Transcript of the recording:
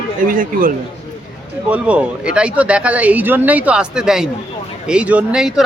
এই বিষয়ে কি বলবেন? কি বলবো, এটাই তো দেখা যায়, এই জন্যেই তো আসতে দেয়নি, এই জন্যেই তো।